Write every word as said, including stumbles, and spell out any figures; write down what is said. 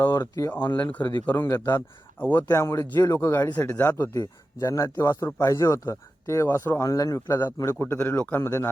वरती ऑनलाईन खरेदी करून घेतात व त्यामुळे जे लोक गाडीसाठी जात होते, ज्यांना ते वासरू पाहिजे होतं, ते वासरू ऑनलाईन विकल्या जातमुळे कुठेतरी लोकांमध्ये ना.